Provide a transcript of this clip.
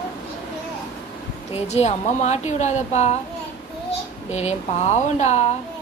தேஜி, அம்மா மாட்டி விடாதப்பா. டேய் பாவம்டா.